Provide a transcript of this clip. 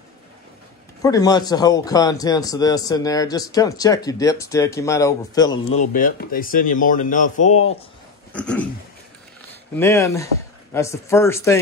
Pretty much the whole contents of this in there. Just kind of check your dipstick. You might overfill it a little bit, but they send you more than enough oil. And then that's the first thing.